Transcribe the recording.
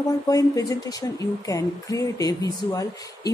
PowerPoint presentation, you can create a visual.